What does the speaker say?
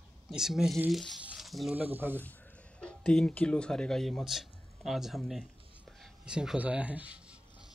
इसमें ही मतलब लगभग 3 किलो सारे का ये मच्छ आज हमने इसमें फंसाया है।